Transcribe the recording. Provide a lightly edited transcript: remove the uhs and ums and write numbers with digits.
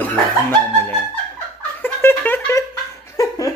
Globo, não, mulher.